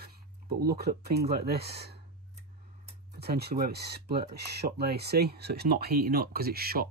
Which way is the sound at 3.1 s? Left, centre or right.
Right.